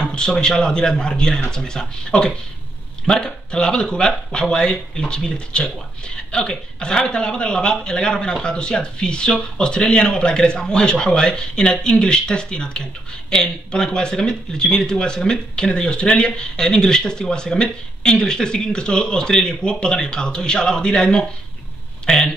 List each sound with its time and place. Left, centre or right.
0.0 s speech: left